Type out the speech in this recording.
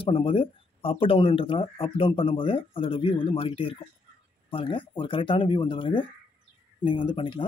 பண்ணும்போது அப் டவுனுன்றதுனால up down பண்ணும்போது அதோட வியூ வந்து மாறிக்கிட்டே இருக்கும். பாருங்கள், ஒரு கரெக்டான வியூ வந்த பிறகு நீங்கள் வந்து பண்ணிக்கலாம்.